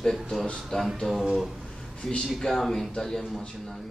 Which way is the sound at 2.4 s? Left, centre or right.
Centre.